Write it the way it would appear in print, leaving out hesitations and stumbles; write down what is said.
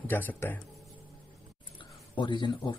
जा सकता है। Origin of